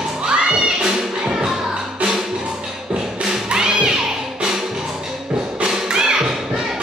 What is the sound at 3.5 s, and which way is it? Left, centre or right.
Music, centre.